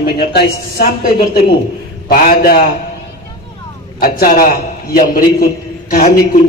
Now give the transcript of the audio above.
Menyertai sampai bertemu pada acara yang berikut. Kami.